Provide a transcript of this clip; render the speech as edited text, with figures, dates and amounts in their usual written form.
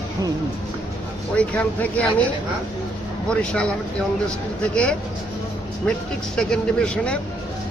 ওইখান থেকে আমি বরিশাল আর কি অন্ধ স্কুল থেকে মেট্রিক সেকেন্ড ডিভিশনে।